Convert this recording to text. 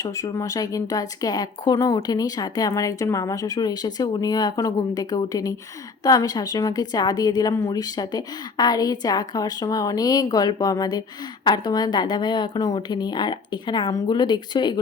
শ্বশুরমশাই কিন্তু আজকে এখনও ওঠেনি, সাথে আমার একজন মামা শ্বশুর এসেছে, উনিও এখনও ঘুম থেকে ওঠেনি। তো আমি শাশুড়ি মাকে চা দিয়ে দিলাম মুড়ির সাথে। আর এই চা খাওয়ার সময় অনেক গল্প আমাদের। আর তোমার দাদাভাইও এখনও ওঠেনি। আর এখানে আমগুলো দেখছো, এগুলো।